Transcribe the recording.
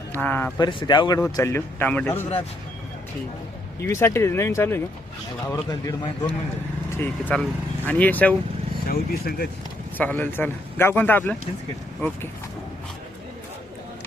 हा, परिस्थिती अवघड होत चालली हो टमाट्याची. ठीक आहे. ही 20 नवीन चालू आहे का? वावरत 1.5 महिने, 2 महिने. ठीक आहे, चालेल. आणि हे शाहू? शाहू बी संघच. चालेल चालेल. गाव कोणतं आपलं? चिंचखेड. ओके.